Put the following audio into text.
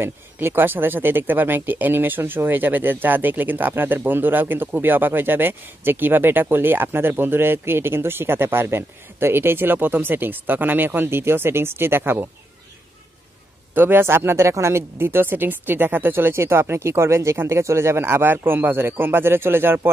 Click করার সাথে সাথে দেখতে পারবেন একটি অ্যানিমেশন শো হয়ে যাবে, যা দেখলে কিন্তু আপনাদের বন্ধুরাও কিন্তু খুবই অবাক হয়ে যাবে যে কিভাবে এটা করলে আপনাদের বন্ধুদেরকে এটি কিন্তু শেখাতে পারবেন। তো এটাই ছিল প্রথম সেটিংস। তখন আমি এখন দ্বিতীয় সেটিংসটি দেখাবো। তো ভিউয়ার্স, আপনাদের এখন আমি দ্বিতীয় সেটিংসটি দেখাতে চলেছি। তো আপনি কি করবেন, যেখান থেকে চলে যাবেন আবার ক্রোম ব্রাউজারে। ক্রোম ব্রাউজারে চলে যাওয়ার পর